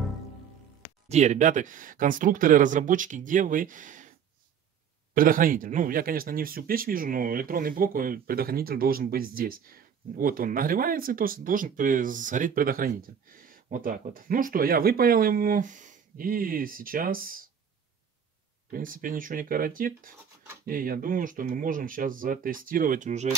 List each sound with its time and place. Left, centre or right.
1.0 s speech: right
5.1 s speech: right
18.7 s speech: right